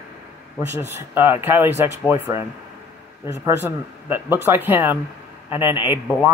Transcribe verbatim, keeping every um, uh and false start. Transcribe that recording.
which is uh, Kylie's ex-boyfriend. There's a person that looks like him, and then a blonde.